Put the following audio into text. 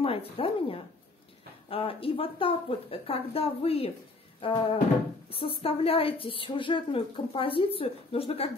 Понимаете, да, меня? И вот так вот, когда вы составляете сюжетную композицию, нужно как